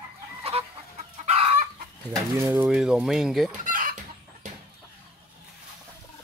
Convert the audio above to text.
Gallina de Luis Domínguez.